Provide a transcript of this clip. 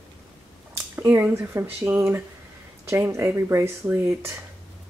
Earrings are from Shein. James Avery bracelet.